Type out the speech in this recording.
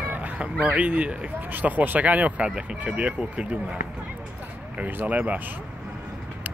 مەوعیدی شتە خۆشەکانی ئەو کات دەکەن کە بەیەکەوە کردوومانە. ئەویش دەڵێ باش.